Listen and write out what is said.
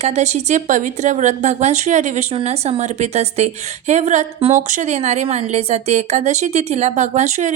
एकादशीचे पवित्र व्रत भगवान श्री हरिविष्णूंना समर्पित असते. हे व्रत मोक्ष देणारे मानले जाते. एकादशी तिथीला भगवान श्री.